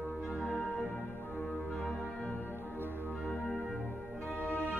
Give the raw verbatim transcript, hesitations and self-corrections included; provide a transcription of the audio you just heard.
(no speech)